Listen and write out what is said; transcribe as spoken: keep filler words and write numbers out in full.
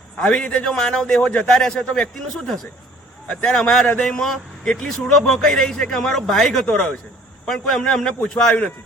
આવી રીતે જો માનવ દેહો જતા રહેશે તો વ્યક્તિનું શું થશે? અત્યારે અમારા હૃદયમાં એટલી સૂડો ભોંકાઈ રહી છે કે અમારો ભાઈ ગતો રહ્યો છે, પણ કોઈ અમને અમને પૂછવા આવ્યું નથી.